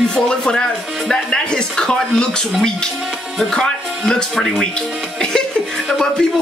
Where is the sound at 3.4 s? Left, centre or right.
Centre.